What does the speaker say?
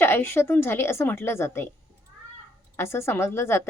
आयुष्यातून झाली असं म्हटलं जातंय. असं समजलं जातं.